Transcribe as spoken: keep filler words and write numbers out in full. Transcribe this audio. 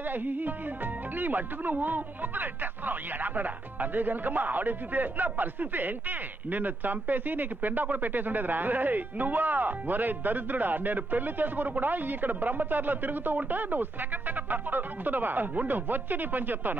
నీ మట్టుకు నువ్వు ముద్దులు ఎట్టేస్తున్నావు ఎడాపెడా. అదే గనక మా ఆవిడెత్తితే నా పరిస్థితి ఏంటి? నిన్ను చంపేసి నీకు పిండా కూడా పెట్టేసి ఉండేదిరా. రేయ్, నువ్వా? ఒరే దరిద్రుడా, నేను పెళ్లి చేసుకుని కూడా ఇక్కడ బ్రహ్మచారిలో తిరుగుతూ ఉంటే నువ్వు సెకండ్ సెటప్ పట్టుకుని తిరుగుతున్నావా? ఉండు, వచ్చి నీ పని చెప్తాను.